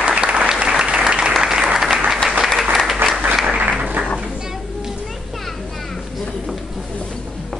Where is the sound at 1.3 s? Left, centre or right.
Centre.